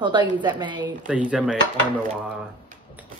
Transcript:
好，第二隻味。第二隻味，我係咪話？